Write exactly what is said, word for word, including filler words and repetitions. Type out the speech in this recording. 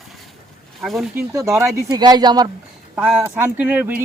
আগুন কিন্তু ধরাই দিছি গাইজ আমার সানকিনের বিড়ি।